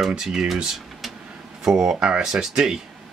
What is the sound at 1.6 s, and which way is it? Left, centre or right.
Speech, centre.